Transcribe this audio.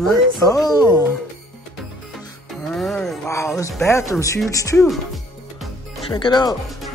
Oh. All right. Wow, this bathroom's huge too. Check it out.